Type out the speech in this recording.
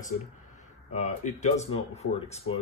Acid. It does melt before it explodes.